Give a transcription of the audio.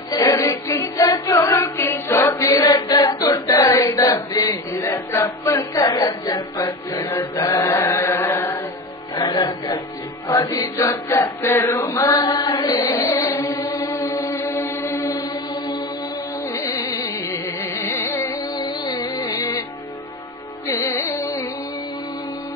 செருக்கிட்ட சுருக்கி சோத்திரட்ட துட்டரை தப்பி தப்பு கடஞ்ச பத்திரத்த பதி சொக்க பெருமாளே.